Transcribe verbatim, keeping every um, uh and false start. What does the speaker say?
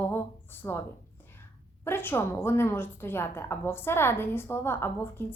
В слові. Причому вони можуть стояти або всередині слова, або в кінці.